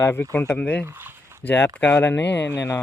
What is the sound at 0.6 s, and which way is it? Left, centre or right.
Speech, left.